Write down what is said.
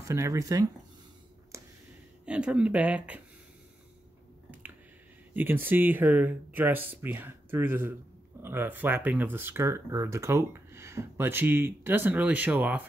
And everything. And from the back, you can see her dress through the flapping of the skirt or the coat, but she doesn't really show off.